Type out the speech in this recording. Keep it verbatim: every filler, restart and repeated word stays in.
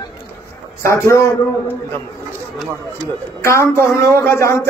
साथियों, काम तो हम लोगों का जानते।